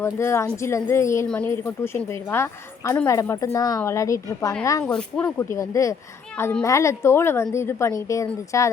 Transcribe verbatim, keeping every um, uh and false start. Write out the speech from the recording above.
வந்து அஞ்சுலேருந்து ஏழு மணி வரைக்கும் டியூஷன் போயிடுவாள். அனு மேடம் மட்டும்தான் விளையாடிட்டு இருப்பாங்க. அங்கே ஒரு பூனைக்குட்டி வந்து அது மேலே தோலை வந்து இது பண்ணிக்கிட்டே இருந்துச்சா.